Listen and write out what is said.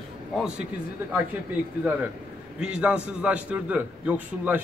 18 yıllık AKP iktidarı vicdansızlaştırdı, yoksullaştırdı.